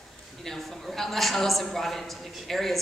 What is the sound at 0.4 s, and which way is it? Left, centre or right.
A man's voice, centre.